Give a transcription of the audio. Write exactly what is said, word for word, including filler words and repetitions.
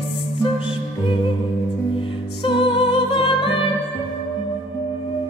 Zu spät, so war mein